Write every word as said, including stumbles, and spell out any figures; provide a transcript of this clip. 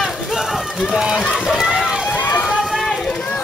Because.